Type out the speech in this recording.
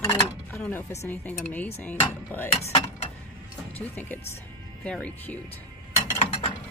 I don't know if it's anything amazing, but I do think it's very cute.